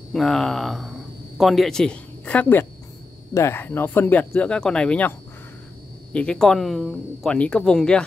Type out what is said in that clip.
con địa chỉ khác biệt để nó phân biệt giữa các con này với nhau. Thì cái con quản lý cấp vùng kia.